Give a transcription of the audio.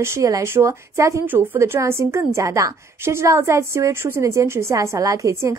事业来说，家庭主妇的重要性更加大。谁知道在戚薇出现的坚持下，小 Lucky 健康。